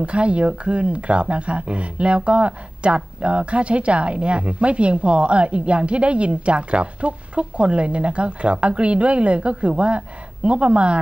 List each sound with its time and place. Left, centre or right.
0.0 s speech: right